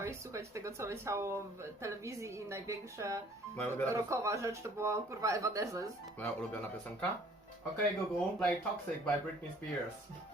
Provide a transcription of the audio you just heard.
Słuchać tego, co leciało w telewizji, i największa Moja ulubiona, rockowa rzecz to była, kurwa, Evanescence. Moja ulubiona piosenka? OK Google, play Toxic by Britney Spears.